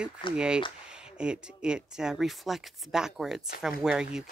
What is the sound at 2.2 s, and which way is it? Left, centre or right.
Speech, centre.